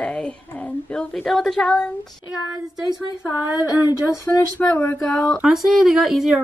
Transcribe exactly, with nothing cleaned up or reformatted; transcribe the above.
And we'll be done with the challenge. Hey guys, it's day twenty-five and I just finished my workout. Honestly, they got easier.